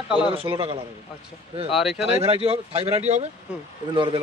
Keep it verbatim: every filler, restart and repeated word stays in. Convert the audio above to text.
Colour ষোলোটা colour হবে। আচ্ছা, আর এখানে থাই ভ্যারাইটি হবে, থাই ভ্যারাইটি হবে, হুম। এমনি নর্মাল।